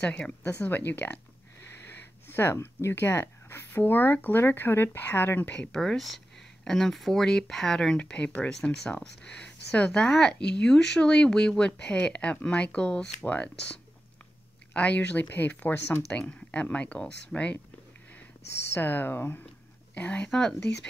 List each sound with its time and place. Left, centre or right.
0.0 s speech: left
2.2 s a sound: left
2.5 s speech: left
5.4 s speech: left
5.7 s speech: centre
8.0 s speech: left
9.8 s speech: centre
13.2 s speech: left
14.7 s speech: left
16.1 s speech: left
18.7 s speech: left
19.9 s speech: left
20.2 s speech: centre